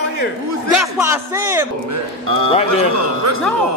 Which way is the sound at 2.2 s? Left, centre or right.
Right.